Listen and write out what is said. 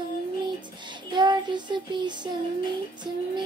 Meat. You're just a piece of meat to me.